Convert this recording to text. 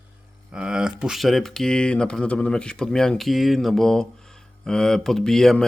Wpuszczę rybki, na pewno to będą jakieś podmianki, no bo podbijemy.